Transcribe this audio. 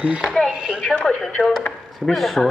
在行车过程中， Xe buýt số.